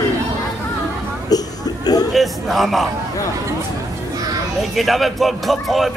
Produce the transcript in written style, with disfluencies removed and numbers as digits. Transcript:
Das ist ein Hammer. Wenn ich dir damit vor den Kopf haue,